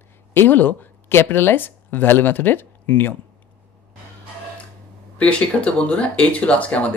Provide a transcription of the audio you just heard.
এই হলো capitalise value মেথডের নিয়ম। প্রিয় শিক্ষার্থী বন্ধুরা, এই ছিল আজকে আমাদের।